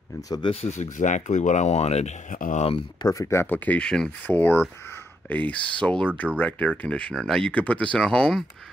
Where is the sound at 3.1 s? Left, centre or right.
Left.